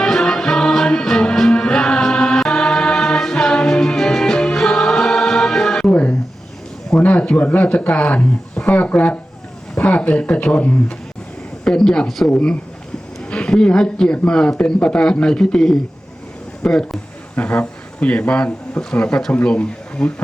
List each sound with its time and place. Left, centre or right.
0.0 s music: centre
5.8 s music: left
7.0 s a man's voice: left; by 12.3 s centre
12.3 s a man's voice: centre
17.3 s speech: left